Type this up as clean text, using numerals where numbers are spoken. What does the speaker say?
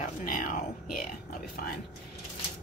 Out now. Yeah, that'll be fine.